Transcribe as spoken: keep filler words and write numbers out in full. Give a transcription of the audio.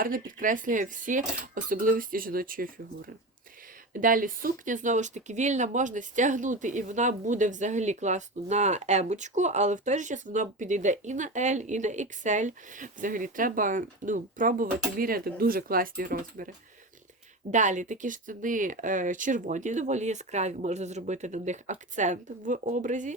Гарно підкреслює всі особливості жіночої фігури. Далі сукня, знову ж таки, вільна, можна стягнути, і вона буде взагалі класно на емочку, але в той же час вона підійде і на L, і на X L. Взагалі треба, ну, пробувати міряти, дуже класні розміри. Далі такі штани е, червоні, доволі яскраві, можна зробити на них акцент в образі.